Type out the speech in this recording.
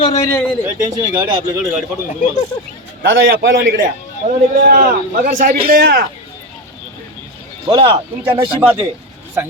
काही टेन्शन नाही, गाडी आपल्याकडे, गाडी पाठवून तुम्हाला. दादा या, पहिलवान इकडे या, पहिलवान इकडे या, मगर साहेब इकडे या. बोला, तुमच्या नशिबात आहे.